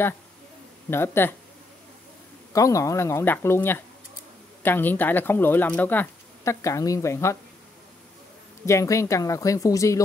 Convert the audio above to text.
NFT. Có ngọn là ngọn đặt luôn nha. Cần hiện tại là không lỗi lầm đâu các anh, tất cả nguyên vẹn hết. Dàn khoen cần là khoen Fuji luôn.